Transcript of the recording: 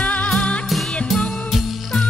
ជាតិមក។